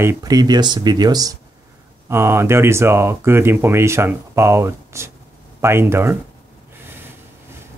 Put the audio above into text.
Previous videos. There is a good information about binder.